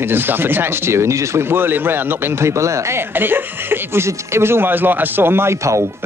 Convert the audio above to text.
And stuff attached to you, and you just went whirling round, knocking people out. Yeah, and it was almost like a sort of maypole.